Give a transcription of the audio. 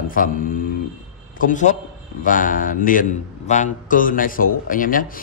Sản phẩm công suất và niền vang cơ nai số anh em nhé.